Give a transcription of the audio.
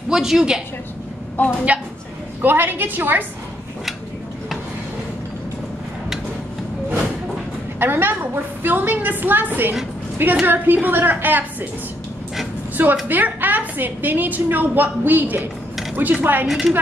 What'd you get? Oh, yep. Go ahead and get yours. And remember, we're filming this lesson because there are people that are absent. So if they're absent, they need to know what we did, which is why I need you guys.